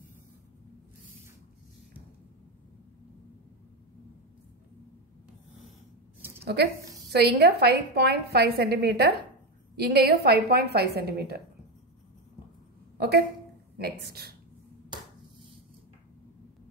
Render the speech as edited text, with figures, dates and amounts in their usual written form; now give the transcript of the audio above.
Okay, so இங்கே 5.5 centimeter, இங்கேயும் 5.5 centimeter. Okay, next.